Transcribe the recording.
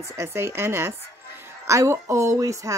S-A-N-S. I will always have